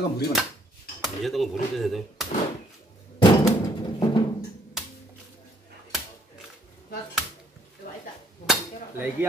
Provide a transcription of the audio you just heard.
Mburi, Mas. Iya, tunggu mburi itu. Lah iki.